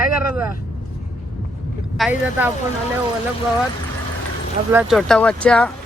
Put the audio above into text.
काय करायचा? काही आता आपण आले वलप गावात, आपला छोटा बच्चा.